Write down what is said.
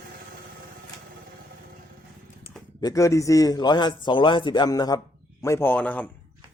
เบรกเกอร์ DC 150 250 แอมป์นะครับ ไม่พอนะครับ